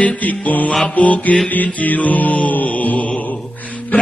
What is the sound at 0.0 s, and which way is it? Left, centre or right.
Music, left.